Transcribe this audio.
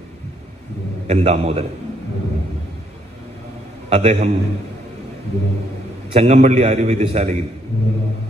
N Damodaran. അദ്ദേഹം ചങ്ങമ്പള്ളി ആര്യവൈദ്യശാലയിൽ.